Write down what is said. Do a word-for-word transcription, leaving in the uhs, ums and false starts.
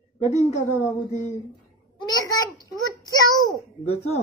Cutting कर बाबू ती। गचो।